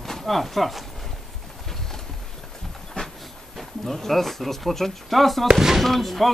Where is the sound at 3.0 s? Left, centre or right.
Left.